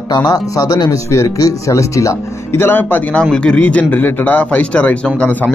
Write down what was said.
ஆனால் சதர்ன் ஹெமிஸ்பியருக்கு செலஸ்டிலா. இதெல்லாமே பார்த்தீங்கன்னா உங்களுக்கு ரீஜன் ரிலேட்டடாக 5 ஸ்டார் ரைட்ஸ் உங்களுக்கு அந்த.